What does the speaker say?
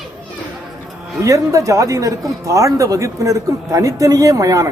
உயர்ந்த ஜாதியினருக்கும் தாழ்ந்த வகுப்பினருக்கும் தனித்தனியே மயானம்.